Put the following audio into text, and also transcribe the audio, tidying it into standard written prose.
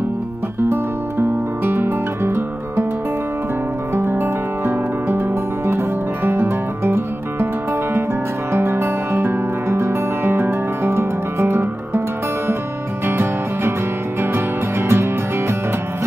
(no speech)